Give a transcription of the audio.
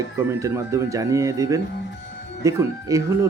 কমেন্টের মাধ্যমে জানিয়ে দিবেন। দেখুন, এই হলো।